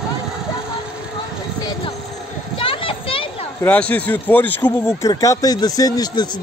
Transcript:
Тя не седна. Трябваше да си отвориш хубаво краката и да седнеш на.